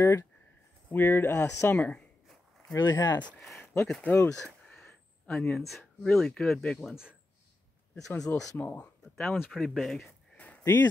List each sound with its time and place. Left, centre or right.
0.0 s speech: left
1.7 s speech: centre
2.7 s speech: left
3.3 s speech: centre
3.8 s speech: centre
4.3 s a sound: centre
5.3 s speech: centre
6.9 s speech: centre
8.5 s speech: left
9.0 s speech: centre
10.3 s a sound: centre
10.6 s speech: left